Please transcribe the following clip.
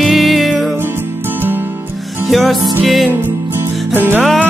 Your skin and I.